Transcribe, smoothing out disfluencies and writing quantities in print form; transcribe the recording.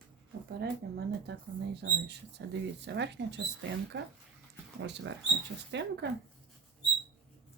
Попередньо в мене так воно і залишиться. Дивіться, верхня частинка. Ось верхня частинка.